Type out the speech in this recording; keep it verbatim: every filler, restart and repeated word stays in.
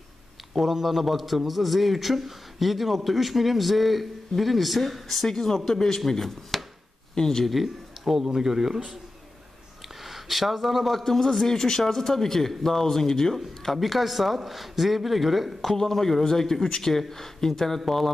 Oranlarına baktığımızda Z üçün yedi nokta üç milim, Z birin ise sekiz nokta beş milim inceliği olduğunu görüyoruz. Şarjlarına baktığımızda Z üçün şarjı tabii ki daha uzun gidiyor. Yani birkaç saat Z bire göre, kullanıma göre, özellikle üç G internet bağlantı.